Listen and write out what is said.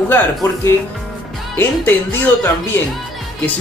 Jugar, porque he entendido también que si